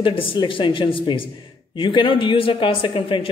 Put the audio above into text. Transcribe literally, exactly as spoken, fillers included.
The distal extension space. You cannot use a cast circumferential.